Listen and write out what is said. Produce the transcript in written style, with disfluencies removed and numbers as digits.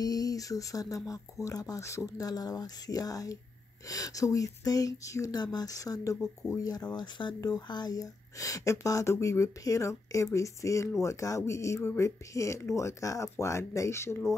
Jesus. So we thank you, Namasando Haya. And Father, we repent of every sin, Lord God. We even repent, Lord God, for our nation, Lord.